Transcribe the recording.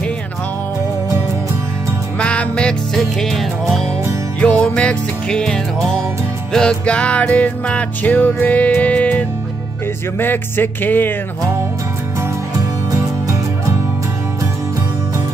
Home, my Mexican home, your Mexican home. The God in my children is your Mexican home.